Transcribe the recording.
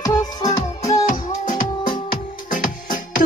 वफा कहो।